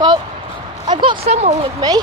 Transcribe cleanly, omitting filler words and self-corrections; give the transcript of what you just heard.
Well, I've got someone with me.